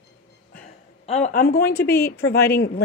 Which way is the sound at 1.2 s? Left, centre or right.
Left.